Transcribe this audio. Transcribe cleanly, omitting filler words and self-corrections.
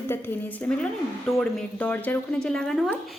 থেকে নিয়েছিলাম। এগুলো না ডোরমেট, দরজার ওখানে যে লাগানো হয়।